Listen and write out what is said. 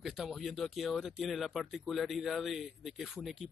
Que estamos viendo aquí ahora tiene la particularidad de que fue un equipo.